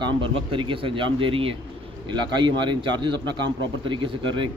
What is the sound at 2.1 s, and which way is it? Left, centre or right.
A man's voice, right.